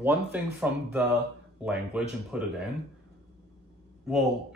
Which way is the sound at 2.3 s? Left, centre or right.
Centre.